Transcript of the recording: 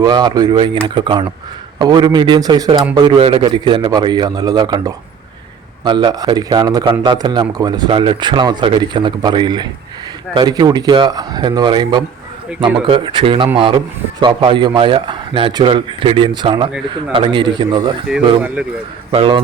60 രൂപ ഇങ്ങനെയൊക്കെ കാണും. അപ്പോൾ ഒരു മീഡിയം സൈസ് ഒരു 50 രൂപയുടെ കരിക്ക് തന്നെ പറയുക നല്ലതാ. കണ്ടോ, നല്ല കരിക്കാണെന്ന് കണ്ടാൽ തന്നെ നമുക്ക് മനസ്സിലാവും. ലക്ഷണമൊത്ത കരിക്കെന്നൊക്കെ പറയില്ലേ. കരിക്ക് കുടിക്കുക എന്ന് പറയുമ്പം നമുക്ക് ക്ഷീണം മാറും. സ്വാഭാവികമായ നാച്ചുറൽ ഇൻഗ്രീഡിയൻസ് ആണ് അടങ്ങിയിരിക്കുന്നത്. വെറും വെള്ളം.